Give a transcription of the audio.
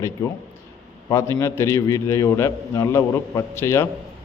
கிடைக்கும். பார்த்தீங்கன்னா தெரியும், வீடியோட நல்ல ஒரு பச்சையாக.